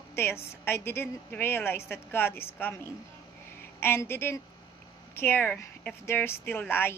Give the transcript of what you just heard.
This, I didn't realize that God is coming and didn't care if they're still lying.